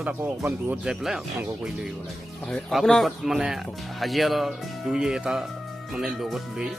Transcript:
আকৌ অকণমান দূৰত যাই পেলাই সংগ্ৰহ কৰি লৈ আহিব লাগে। আপোনাৰ মানে হাজিৰা দুই এটা মানে লগত লৈ।